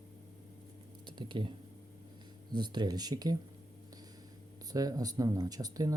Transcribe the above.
Це такі застрельщики. Це основна частина.